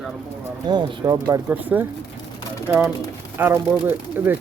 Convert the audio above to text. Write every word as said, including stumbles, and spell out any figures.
হ্যাঁ, সব বাইর করছে। এখন আরম্ভ হবে।